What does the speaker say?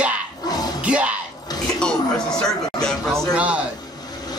God. Oh, press the circle. You gotta press circle. God.